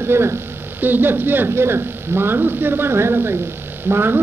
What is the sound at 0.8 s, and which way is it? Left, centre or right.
A man's voice, right.